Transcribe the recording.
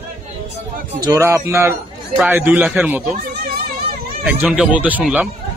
জোড়া আপনার প্রায় 2 লাখের মতো, একজনকে বলতে শুনলাম।